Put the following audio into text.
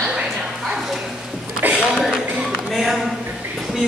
Right now, hardly. Ma'am, please.